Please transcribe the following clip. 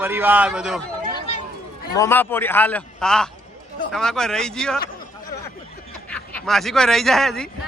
પરિવાર બધો મોમા પોડી. હાલ હા, તમારે કોઈ રહી ગયો? માસી કોઈ રહી જાય હજી?